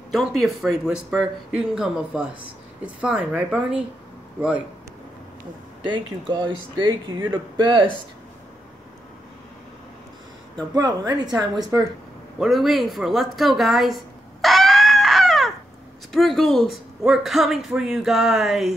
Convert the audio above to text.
Don't be afraid, Whisper. You can come with us. It's fine, right, Barney? Right. Thank you, guys. Thank you. You're the best. No problem. Anytime, Whisper. What are we waiting for? Let's go, guys. Ah! Sprinkles, we're coming for you guys.